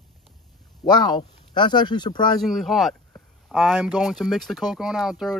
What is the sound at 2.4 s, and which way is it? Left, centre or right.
Speech, centre.